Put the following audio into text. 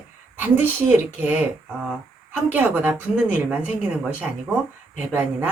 반드시 이렇게 함께하거나 붙는 일만 생기는 것이 아니고 배반이나